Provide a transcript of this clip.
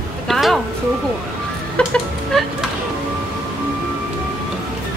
赶快让我们出货了。